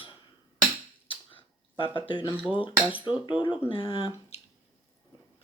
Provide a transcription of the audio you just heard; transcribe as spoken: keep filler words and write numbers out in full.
Papatuyo ng buhok, tapos tutulog na.